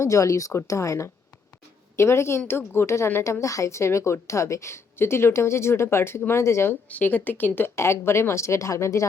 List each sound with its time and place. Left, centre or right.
0.0 s a woman's voice: left
6.8 s speech: left
7.8 s a woman's voice: left